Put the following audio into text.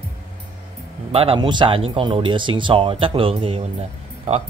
Bác nào muốn xài những con nội địa xịn sò chất lượng thì mình các bác.